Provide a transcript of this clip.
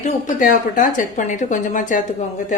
உப்பு தேவைப்பட்டால் செக் பண்ணிவிட்டு கொஞ்சமாக சேர்த்துக்கோங்க.